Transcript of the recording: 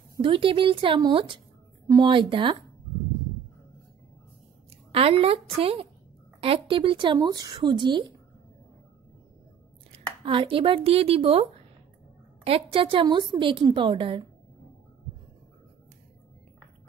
2 table চামচ ময়দা, আর লাগছে 1 টেবিল চামচ সুজি। আর এবার দিয়ে দিব 1 চা চামচ বেকিং পাউডার।